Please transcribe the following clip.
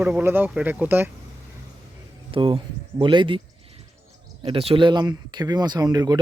করে বলে দাও এটা কোথায়, তো বলেই দিই। এটা চলে এলাম ক্ষেপিমা সাউন্ডের গোডাউন।